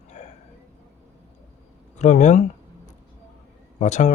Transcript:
그러면 마찬가지.